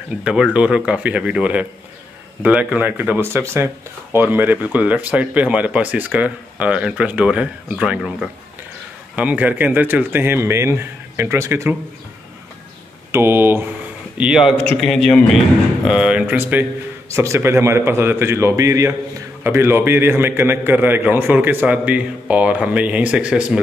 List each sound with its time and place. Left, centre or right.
0.2 s speech: centre
9.1 s speech: centre; by 11.7 s right
13.1 s speech: right
14.1 s speech: centre
14.8 s a man's voice: centre
15.8 s speech: centre
17.1 s a man's voice: right; by 23.6 s centre